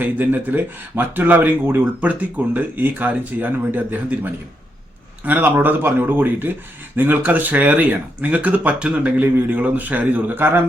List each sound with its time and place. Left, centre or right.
0.0 s speech: right